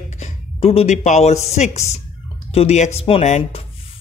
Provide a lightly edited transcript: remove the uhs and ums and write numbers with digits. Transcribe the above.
2 to the power 6 to the exponent.